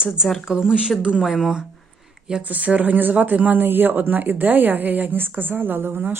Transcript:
Це дзеркало. Ми ще думаємо, як це все організувати. У мене є одна ідея, я не сказала, але вона.